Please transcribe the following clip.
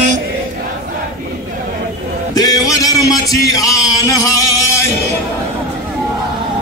देवधर्माची आन हाय.